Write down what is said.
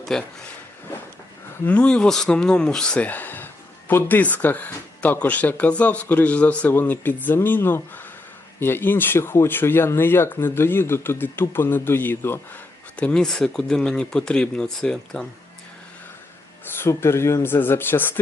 Ну і в основному все. По дисках також я казав, скоріш за все, вони під заміну. Я інші хочу, я ніяк не доїду, туди тупо не доїду. В те місце, куди мені потрібно, це там супер UMZ запчастини.